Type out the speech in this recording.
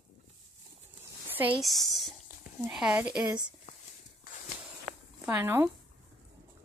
Face and head is vinyl.